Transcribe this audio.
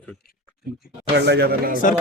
پھڑ لے زیادہ نال۔